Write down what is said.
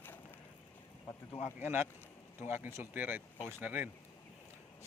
Pati itong aking anak, itong aking soltera, ay pawis na rin.